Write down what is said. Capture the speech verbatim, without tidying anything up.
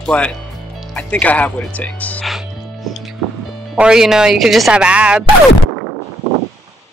But I think I have what it takes. Or, you know, you could just have abs.